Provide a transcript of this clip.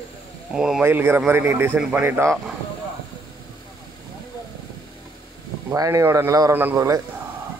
3 mile இருக்கிற மாதிரி இன்றைக்கி டிசைன் பண்ணிட்டோம். பயணியோட நிலவரம் நண்பர்களே.